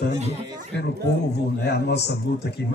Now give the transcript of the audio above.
Pelo povo, né, a nossa luta aqui.